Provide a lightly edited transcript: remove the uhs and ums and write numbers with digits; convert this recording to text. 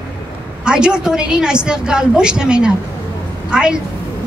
Հաջորդ օրերին այստեղ գալ ոչ թե մենակ, այլ։